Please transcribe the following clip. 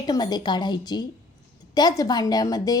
प्लेटमध्ये काढायची. त्याच भांड्यामध्ये.